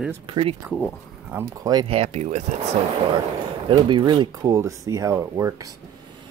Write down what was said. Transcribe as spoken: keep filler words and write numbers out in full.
It is pretty cool. I'm quite happy with it so far. It'll be really cool to see how it works.